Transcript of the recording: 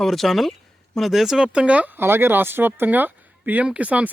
Our channel. మన దేశవ్యాప్తంగా అలాగే రాష్ట్ర వ్యాప్తంగా పిఎం కిసాన్.